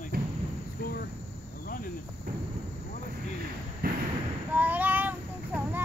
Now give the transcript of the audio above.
Score a run in the scoreless inning. But I don't think so.